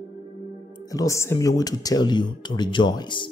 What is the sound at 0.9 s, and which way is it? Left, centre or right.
Speech, centre.